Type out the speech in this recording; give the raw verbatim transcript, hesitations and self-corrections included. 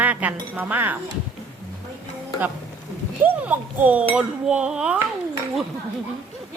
ม่ากันมาม่า กับ กุ้งมังกรว้าว